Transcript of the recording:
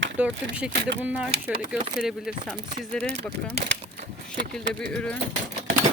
Dörtlü bir şekilde bunlar, şöyle gösterebilirsem sizlere bakın. Şu şekilde bir ürün.